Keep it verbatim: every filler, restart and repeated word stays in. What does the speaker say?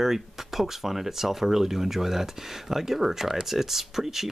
Very pokes fun at itself. I really do enjoy that. Uh, give her a try. It's, it's pretty cheap.